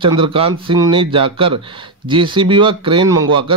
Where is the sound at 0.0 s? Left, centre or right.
Centre.